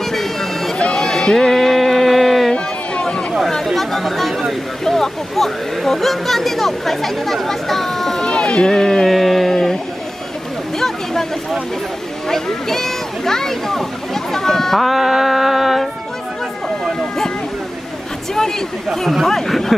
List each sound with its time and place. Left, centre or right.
0.1 s a sound: centre
2.5 s a sound: left
3.6 s chatter: centre
4.8 s speech: centre
8.2 s speech: left
9.0 s a sound: centre
12.3 s speech: centre
14.8 s music: centre
18.9 s speech: centre
19.2 s speech: centre